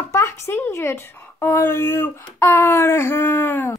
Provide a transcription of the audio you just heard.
My back's injured. All of you out of here.